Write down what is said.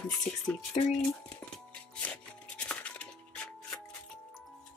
63.